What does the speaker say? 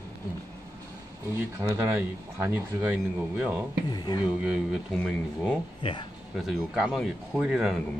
여기 가느다란 이 관이 들어가 있는 거고요. 여기 동맥류고. 예. 그래서 요 까만 게 코일이라는 겁니다.